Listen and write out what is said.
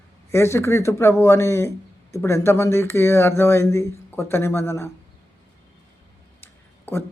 యేసుక్రీస్తు ప్రభు అని ఇప్పుడు ఎంతమందికి అర్థమైంది కొత్త నిబంధన?